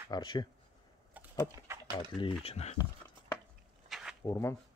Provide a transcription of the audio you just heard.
Арчи. Оп. Отлично. Урман.